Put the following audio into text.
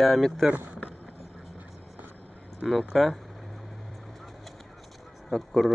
Диаметр. Ну-ка. Аккуратно.